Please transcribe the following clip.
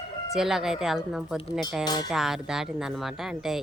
చేలోకి అయితే వెళ్తున్నాం. పొద్దున్నే టైం అయితే 6 దాటింది అనమాట. అంటే.